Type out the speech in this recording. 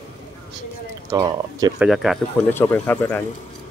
ก็เก็บบรรยากาศทุกคนได้ชมกันครับเวลานี้